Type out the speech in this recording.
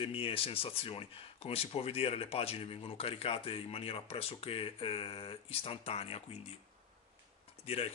Mie sensazioni. Come si può vedere, le pagine vengono caricate in maniera pressoché istantanea, quindi direi.